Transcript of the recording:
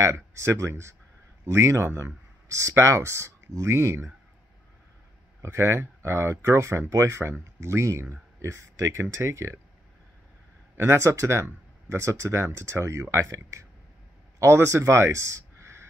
Siblings, lean on them. Spouse, lean. Okay? Girlfriend, boyfriend, lean if they can take it. And that's up to them. That's up to them to tell you, I think. All this advice.